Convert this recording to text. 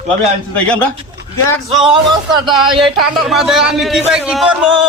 আমি আনছি তাই আমরা। দেখছো অবস্থাটা, এই ঠান্ডার মাঝে আমি কি ভাই কি করবো?